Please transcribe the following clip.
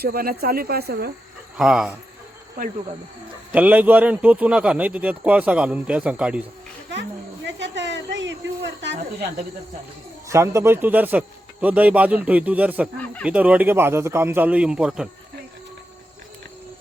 हिशोबानं चालू आहे पहा सगळं. हा. पलटू का? त्याला द्वारे टोचू नका, नाही तर त्यात कोळसा घालून त्या काडीचा. याच्यात दही प्युअर ताजं. शांत बैस तू जरसक, तो दही बाजूला ठेवी तू जरसक. इथं रोडगे भाजाचं काम चालू आहे इम्पॉर्टंट.